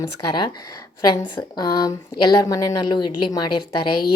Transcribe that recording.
ನಮಸ್ಕಾರ ಫ್ರೆಂಡ್ಸ್. ಎಲ್ಲರ ಮನೆಯಲ್ಲೂ ಇಡ್ಲಿ ಮಾಡಿರ್ತಾರೆ.